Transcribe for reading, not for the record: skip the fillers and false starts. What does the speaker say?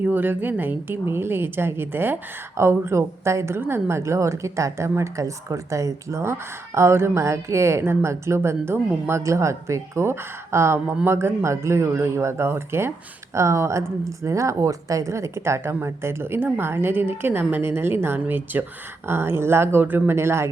ಇವ್ರಿಗೆ 90 ಮೇಲೆ ಏಜ್ ಆಗಿದೆ. ಅವ್ರು ಹೋಗ್ತಾಯಿದ್ರು, ನನ್ನ ಮಗಳು ಅವ್ರಿಗೆ ಟಾಟಾ ಮಾಡಿ ಕಳಿಸ್ಕೊಡ್ತಾಯಿದ್ಲು. ಅವರು ಮಗೆ ನನ್ನ ಮಗಳು ಬಂದು ಮೊಮ್ಮಗಳು ಆಗಬೇಕು, ಮೊಮ್ಮಗನ ಮಗಳು ಇವಳು ಇವಾಗ ಅವ್ರಿಗೆ. ಅದನ್ನ ಓಡ್ತಾಯಿದ್ರು, ಅದಕ್ಕೆ ಟಾಟಾ ಮಾಡ್ತಾಯಿದ್ಲು. ಇನ್ನು ಮಾರನೇ ದಿನಕ್ಕೆ ನಮ್ಮ ಮನೆಯಲ್ಲಿ ನಾನ್ ವೆಜ್ಜು ಎಲ್ಲ ಗೌಡ್ರ ಮನೇಲಿ.